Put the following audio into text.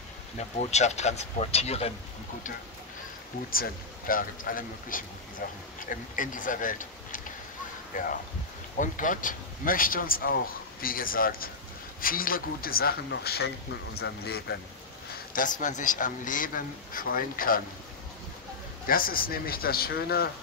Eine Botschaft transportieren und gut sind. Da gibt es alle möglichen guten Sachen in dieser Welt. Ja. Und Gott möchte uns auch, wie gesagt, viele gute Sachen noch schenken in unserem Leben, dass man sich am Leben freuen kann. Das ist nämlich das Schöne.